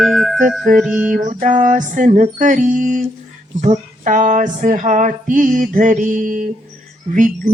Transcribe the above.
एक करी उदास न करी, भक्तास हाती धरी. विघ्न.